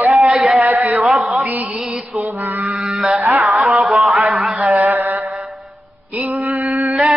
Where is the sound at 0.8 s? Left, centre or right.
Centre.